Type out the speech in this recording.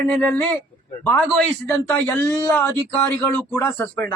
ಭಾಗವಹಿಸಿದಂತ ಎಲ್ಲ ಅಧಿಕಾರಿಗಳು ಕೂಡ ಸಸ್ಪೆಂಡ್.